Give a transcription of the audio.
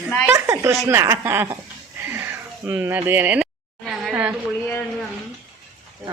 കൃഷ്ണ. അത് തന്നെ. ഗുളിക.